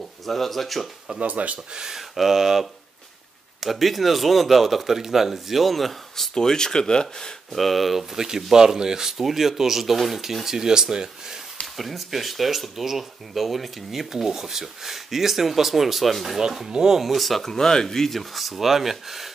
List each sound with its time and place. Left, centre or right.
0.3 s speech: centre
1.2 s speech: right
1.8 s speech: centre
6.3 s speech: centre
7.5 s speech: centre
8.2 s speech: centre
9.2 s speech: centre
10.4 s speech: centre
11.7 s speech: centre
14.1 s speech: centre
16.3 s speech: centre
17.0 s speech: centre
17.5 s speech: centre
18.3 s speech: centre